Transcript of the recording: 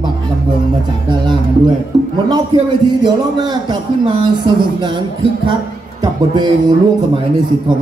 บัตรลำวงมาจากด้านล่างกันด้วยหมดรอบเคลียร์เวทีเดี๋ยวรอบหน้ากลับขึ้นมาสนุกสนานคึกคักกับบทเพลงร่วมสมัยในสิทธิ์ของ